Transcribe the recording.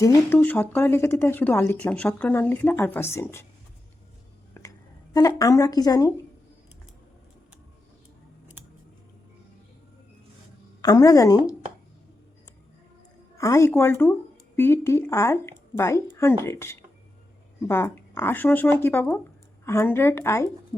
যেহেতু শতকরা লিখেছি তাই শুধু আর লিখলাম, শতকরা না লিখলে আর পার্সেন্ট। তাহলে আমরা কি জানি? আমরা জানি I equal to PTR by 100, বা আর সমান সমান কী পাবো? 100 I.